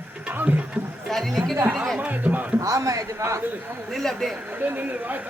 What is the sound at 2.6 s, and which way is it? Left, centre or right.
Speech, right.